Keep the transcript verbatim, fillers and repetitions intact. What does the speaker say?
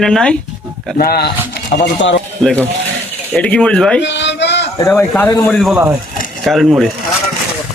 নাই? না, আপাতত আরো। লেখো, এটা কি মরিচ ভাই? এটা ভাই কারেন্ট মরিচ বলা হয়। কারেন্ট মরিচ।